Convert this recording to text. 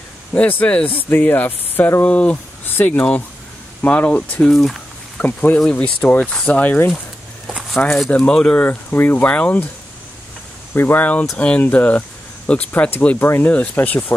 This is the Federal Signal Model 2 completely restored siren. I had the motor rewound and looks practically brand new, especially for